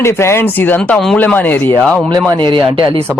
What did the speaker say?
Friends, ఇదంతా ఉమ్లేమాన్ area. ఉమ్లేమాన్ area అంటే అలీ.